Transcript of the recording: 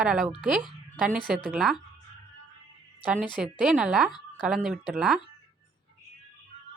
அளவுக்கு தண்ணி சேர்த்துக்கலாம். தண்ணி சேர்த்து நல்லா கலந்து விட்டுடலாம்.